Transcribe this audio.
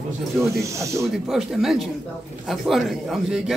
אפילו די פשוטע מענטשן, א פארער, האבן זיי געגעבן.